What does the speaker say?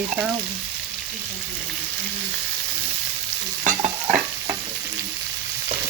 Sitaw.